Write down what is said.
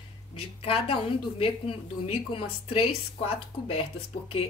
De cada um dormir com umas 3, 4 cobertas, porque